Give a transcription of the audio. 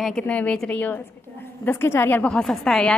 हैं, कितने में बेच रही हो? 10 के 4। यार बहुत सस्ता है यार।